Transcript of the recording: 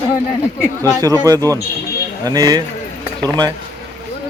600 रुपये दोन. आणि सुरमई?